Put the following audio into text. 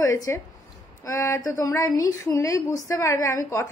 হয়েছে। তো তোমরা এমনি শুনলেই বুঝতে পারবে আমি কথা।